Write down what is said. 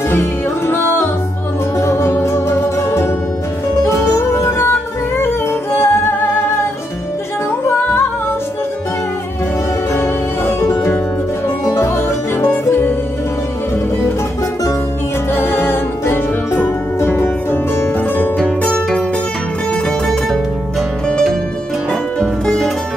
O nosso amor. Tu não me digas que já não gostas de mim, que teu amor teve um fim e até me tens rancor.